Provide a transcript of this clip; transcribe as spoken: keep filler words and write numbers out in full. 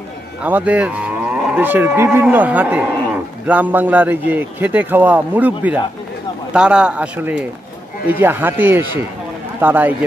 আমাদের দেশের বিভিন্ন হাটে গ্রাম বাংলার এই যে খেটে খাওয়া মুরব্বীরা, তারা আসলে এই যে হাটে এসে তারা এই যে।